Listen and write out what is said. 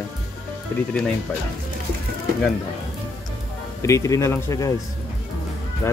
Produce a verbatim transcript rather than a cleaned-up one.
three three nine five. Ganda. three three na lang siya, guys.